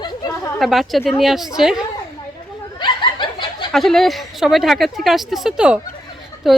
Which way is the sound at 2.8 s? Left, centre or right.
Centre.